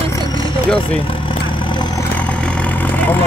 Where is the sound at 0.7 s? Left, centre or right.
Left.